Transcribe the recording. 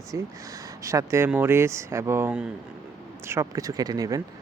সাথে মরিচ এবং সব কিছু কেটে নেবেন।